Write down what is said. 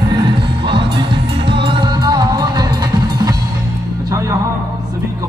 अच्छा, यहाँ सभी।